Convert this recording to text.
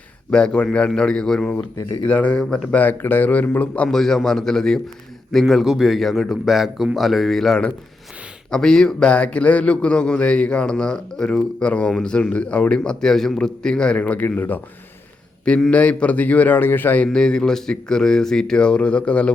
Back വണ്ടിയുടെ അവിടേക്കൊക്കെ വരുമ്പോൾ വൃത്തിയായിട്ട്. ഇതാണ് മറ്റേ ബാക്ക് ടയർ വരുമ്പോഴും 50%-ലധികം നിങ്ങൾക്ക് ഉപയോഗിക്കാൻ കിട്ടും. ബാക്കും അലോയ് വീലാണ്. അപ്പോൾ ഈ ബാക്കിലെ ലുക്ക് നോക്കുമ്പോൾ ഈ കാണുന്ന ഒരു പെർഫോമൻസ് ഉണ്ട്. അവിടെയും അത്യാവശ്യം വൃത്തിയും കാര്യങ്ങളൊക്കെ ഉണ്ട് കേട്ടോ. പിന്നെ ഇപ്പുറത്തേക്ക് വരികയാണെങ്കിൽ ഷൈൻ എഴുതിയിട്ടുള്ള sticker, seat cover ഇതൊക്കെ നല്ല.